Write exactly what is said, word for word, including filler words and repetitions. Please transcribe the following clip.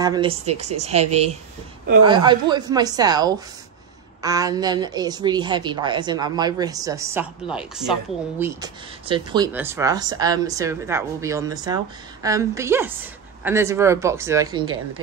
I haven't listed it because it's heavy. Oh. I, I bought it for myself, and then it's really heavy, like as in like my wrists are sup, like supple yeah. and weak, so pointless for us. Um, so that will be on the sale. Um, but yes, and there's a row of boxes I couldn't get in the picture.